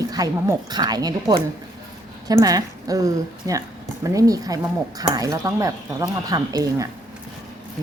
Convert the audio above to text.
ใครมาหมกขายไงทุกคน ใช่ไหมเออเนี่ย มันไม่มีใครมาหมกขายเราต้องมาทำเองอะ่ะ